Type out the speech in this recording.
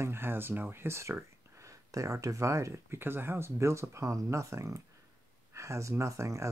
Has no history. They are divided because a house built upon nothing has nothing.